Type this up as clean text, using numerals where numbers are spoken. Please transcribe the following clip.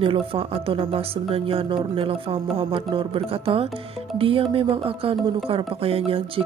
Neelofa atau nama sebenarnya Nur Neelofa Muhammad Nur berkata, dia memang akan menukar pakaiannya.